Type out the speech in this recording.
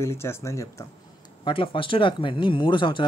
Release చేస్తుందని చెప్తాం. వాటిలో ఫస్ట్ డాక్యుమెంట్ని 3 సంవత్సరాలు.